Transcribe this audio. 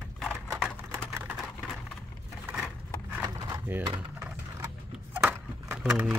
Yeah. Pony.